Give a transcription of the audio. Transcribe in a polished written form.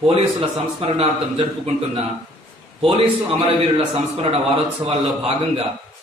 పోలీసుల సంస్మరణార్థం జరుపుకుంటున్న పోలీసు అమరవీరుల సంస్మరణ వారోత్సవాల్లో భాగంగా.